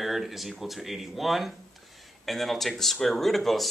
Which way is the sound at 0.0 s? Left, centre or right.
Centre.